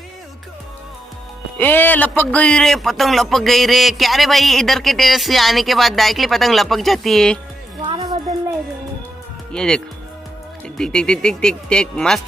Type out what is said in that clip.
ए लपक गई रे पतंग, लपक गई रे। क्या रे भाई, इधर के टेरेस से आने के बाद डायरेक्टली पतंग लपक जाती है। वारा बदललाय रे। ये देख देख देख देख देख देख देख, मस्त।